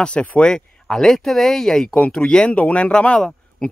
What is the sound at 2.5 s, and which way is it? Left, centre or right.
Speech, left.